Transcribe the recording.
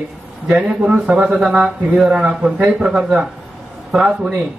जेणेकरून सभासदांना, ठेवीदारांना कोणत्याही प्रकारचा त्रास होणे.